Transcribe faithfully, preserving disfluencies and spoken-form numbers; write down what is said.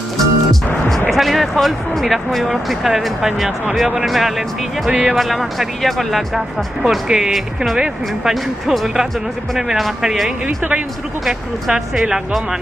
He salido de Whole Foods, mirad cómo llevo los cristales de empañados. Se me olvidó ponerme las lentillas. Voy a llevar la mascarilla con las gafas porque es que no veo, se me empañan todo el rato, no sé ponerme la mascarilla bien. He visto que hay un truco que es cruzarse las gomas.